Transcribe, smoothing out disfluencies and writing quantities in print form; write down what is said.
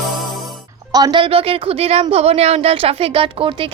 অন্ডাল ব্লকের ক্ষুদিরাম ভবনে Andal traffic guard কর্তৃক।